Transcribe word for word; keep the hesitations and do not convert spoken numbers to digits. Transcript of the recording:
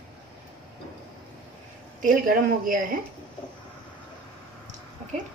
तेल गरम हो गया है। ओके।